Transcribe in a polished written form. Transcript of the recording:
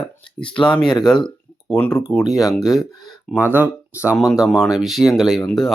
இஸ்லாமியர்கள் ஒன்று கூடி அங்கு மதம் சம்பந்தமான விஷயங்களை வந்து.